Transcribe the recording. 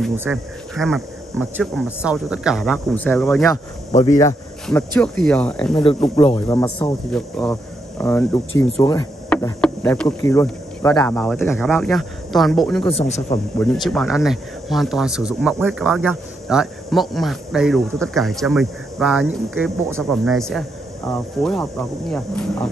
Cùng xem hai mặt, mặt trước và mặt sau cho tất cả bác cùng xem các bác nhá. Bởi vì là mặt trước thì em được đục lổi và mặt sau thì được đục chìm xuống này. Đây, đẹp cực kỳ luôn. Và đảm bảo với tất cả các bác nhá, toàn bộ những con dòng sản phẩm của những chiếc bàn ăn này hoàn toàn sử dụng mộng hết các bác nhá. Đấy, mộng mạc đầy đủ cho tất cả chị em mình. Và những cái bộ sản phẩm này sẽ phối hợp và cũng như là